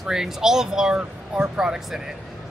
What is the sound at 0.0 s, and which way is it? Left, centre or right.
A man's voice, centre.